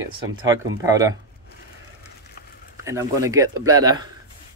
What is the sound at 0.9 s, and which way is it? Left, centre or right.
Speech, centre.